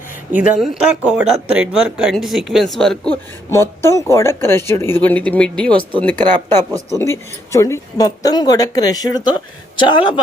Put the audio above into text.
ఇదంతా కూడా thread work అండి, సీక్వెన్స్ వర్క్ మొత్తం కూడా క్రష్డ్. ఇదిగోండి, ఇది మిడ్డీ వస్తుంది, క్రాప్ టాప్ వస్తుంది. చూడండి, మొత్తం కూడా క్రష్డ్తో చాలా.